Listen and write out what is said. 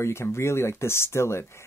You can really like distill it.